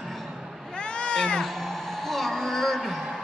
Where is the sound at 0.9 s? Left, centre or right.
Left.